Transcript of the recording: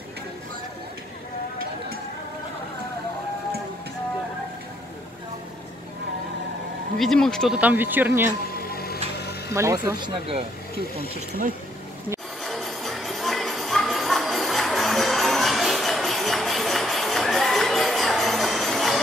Видимо, что-то там вечерняя молитва.